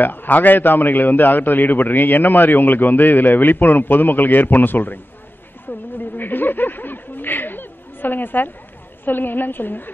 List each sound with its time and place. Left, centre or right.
0.0 s a man's voice: left
5.7 s a sound: left
9.0 s a man's voice: left